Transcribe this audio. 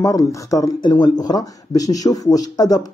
نختار الألوان الأخرى باش نشوف واش.